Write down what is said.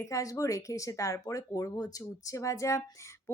রেখে আসবো, রেখে এসে তারপরে করবো হচ্ছে উচ্ছে ভাজা।